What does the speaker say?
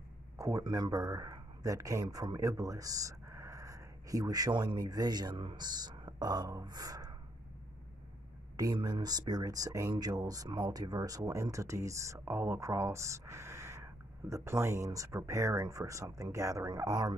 Court member that came from Iblis, he was showing me visions of demons, spirits, angels, multiversal entities all across the plains preparing for something, gathering armies.